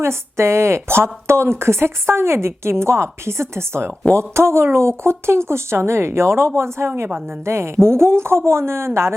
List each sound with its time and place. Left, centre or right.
0.0 s a woman's voice: right